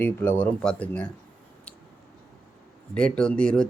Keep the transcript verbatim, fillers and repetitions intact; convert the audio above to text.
அறிவிப்பில் வரும், பார்த்துங்க. டேட்டு வந்து இருபத்தி.